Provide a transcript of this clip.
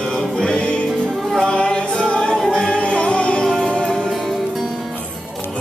Away, right away.